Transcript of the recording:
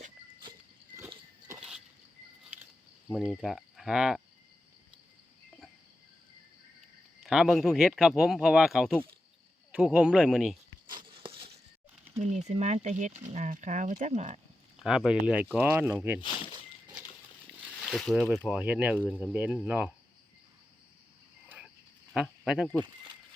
มื้อนี้ก็หาเบิ่งทุกเห็ดครับผมเพราะว่าเขาทุกโฮมเลยมื้อนี้ มื้อนี้สิมาแต่เฮ็ดหน้าขาวมาจักหน่อย หาไปเรื่อยๆก่อนน้องเพ่น ไปเพื่อไปพอเฮ็ดแนวอื่นกันเบ้นเนาะ ฮะไปทั้งพุ่น